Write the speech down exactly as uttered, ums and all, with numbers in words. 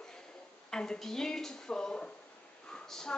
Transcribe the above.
And the beautiful.